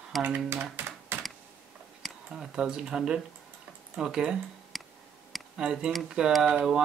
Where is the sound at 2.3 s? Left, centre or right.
Centre.